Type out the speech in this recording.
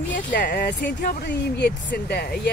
Ümumiyyətlə, sentyabrın 27-sində,